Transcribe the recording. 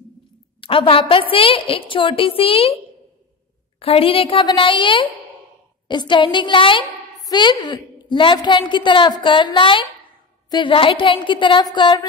अब वापस से एक छोटी सी खड़ी रेखा बनाइए, स्टैंडिंग लाइन, फिर लेफ्ट हैंड की तरफ कर्व लाइन, फिर राइट हैंड की तरफ कर्व।